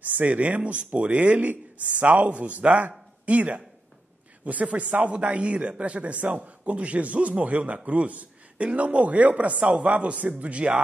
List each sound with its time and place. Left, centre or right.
0.0 s a man's voice: right
1.5 s a man's voice: right